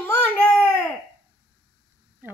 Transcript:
Mother.